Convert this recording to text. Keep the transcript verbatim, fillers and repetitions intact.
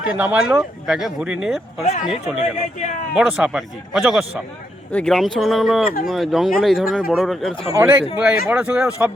কে নামালো, ব্যাগে ভরে নিয়ে ফরেস্ট নিয়ে চলে গেল। বড় সাপ আর কি, অজগর সাপ। এই গ্রাম সংলগ্ন উম, জঙ্গলে এই ধরনের বড় আকারের সাপ রয়েছে। অনেক এই বড় সব।